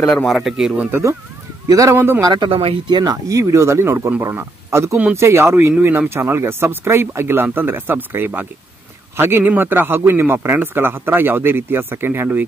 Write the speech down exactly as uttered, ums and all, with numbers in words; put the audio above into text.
Trailer ಮಾರಾಟಕ್ಕೆ ಇರುವಂತದ್ದು. ಇದರ ಒಂದು ಮಾರಾಟದ ಮಾಹಿತಿಯನ್ನ ಈ ವಿಡಿಯೋದಲ್ಲಿ ನೋಡ್ಕೊಂಡು ಬರೋಣ. ಅದಕ್ಕೂ ಮುಂಚೆ ಯಾರು ಇನ್ನೂ ಈ ನಮ್ಮ ಚಾನಲ್ಗೆ ಸಬ್ಸ್ಕ್ರೈಬ್ ಆಗಿಲ್ಲ ಅಂತಂದ್ರೆ ಸಬ್ಸ್ಕ್ರೈಬ್ ಆಗಿ, ಹಾಗೆ ನಿಮ್ಮ ಹತ್ರ ಹಾಗೂ ನಿಮ್ಮ ಫ್ರೆಂಡ್ಸ್ಗಳ ಹತ್ರ ಯಾವುದೇ ರೀತಿಯ ಸೆಕೆಂಡ್ ಹ್ಯಾಂಡ್.